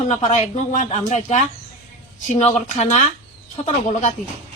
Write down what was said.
পাড়া 1 নং ওয়ার্ড, আমরা এটা শ্রীনগর থানা 17 গোলগাতি।